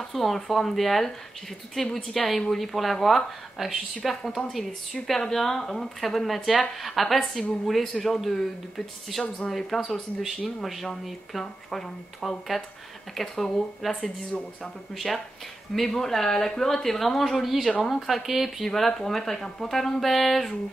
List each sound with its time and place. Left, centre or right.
0.0 s speech: centre
18.7 s speech: centre